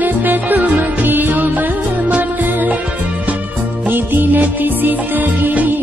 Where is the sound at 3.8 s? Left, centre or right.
Right.